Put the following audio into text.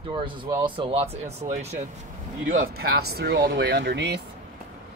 Doors as well, so lots of insulation. You do have pass-through all the way underneath.